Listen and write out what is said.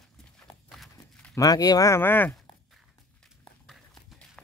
มากี้มามา